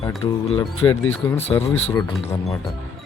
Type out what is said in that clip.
అటు left side తీసుకోగానే service road ఉంటుంది అనమాట.